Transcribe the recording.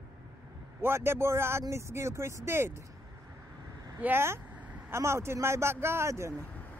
What Deborah Agnes Gilchrist did. Yeah? I'm out in my back garden.